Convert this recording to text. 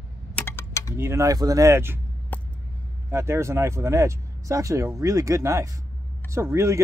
You need a knife with an edge. That there's a knife with an edge. It's actually a really good knife. It's a really good